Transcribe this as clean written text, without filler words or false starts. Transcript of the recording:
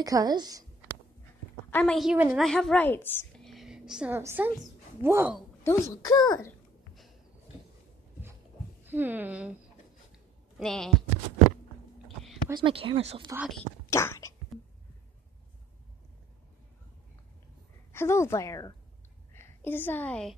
Because I'm a human and I have rights. So since, whoa, those look good. Nah. Where's my camera so foggy? God. Hello there. It is I.